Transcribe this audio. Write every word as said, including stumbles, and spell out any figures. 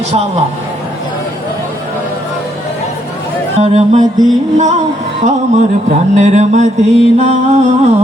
ইনশাআল্লাহ। মদিনা, আমার প্রাণের মদিনা।